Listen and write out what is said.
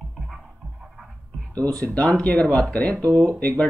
तो सिद्धांत की अगर बात करें तो एक बार।